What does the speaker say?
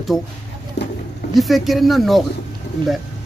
To yi fe keren na nɔxi n bɛ.